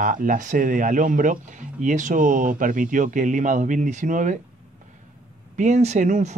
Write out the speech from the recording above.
La sede al hombro, y eso permitió que Lima 2019 piense en un